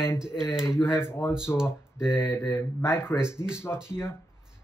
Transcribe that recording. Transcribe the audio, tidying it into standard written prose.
And you have also the micro SD slot here.